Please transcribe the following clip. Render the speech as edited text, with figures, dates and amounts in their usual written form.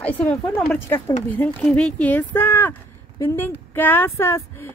Ay, se me fue el nombre, chicas, pero miren qué belleza. Venden casas.